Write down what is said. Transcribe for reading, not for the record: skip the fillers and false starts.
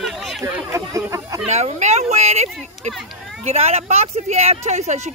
Now remember, Winnie, if you get out of that box if you have to, so she